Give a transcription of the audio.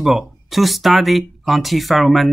To study antiferromagnetic.